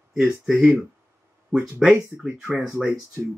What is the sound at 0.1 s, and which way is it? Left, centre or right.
Speech, centre.